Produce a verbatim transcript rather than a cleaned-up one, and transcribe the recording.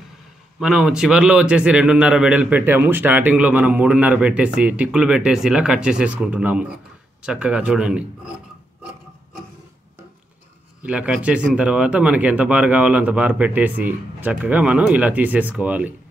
మనం చివర్లో వచ్చేసి రెండున్నర వెడలు పెట్టాము. స్టార్టింగ్లో మనం మూడున్నర పెట్టేసి టిక్కులు పెట్టేసి ఇలా కట్ చేసేసుకుంటున్నాము చక్కగా. చూడండి, ఇలా కట్ చేసిన తర్వాత మనకి ఎంత బార్ కావాలో అంత బార్ పెట్టేసి చక్కగా మనం ఇలా తీసేసుకోవాలి.